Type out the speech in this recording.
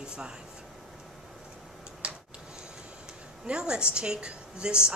Now let's take this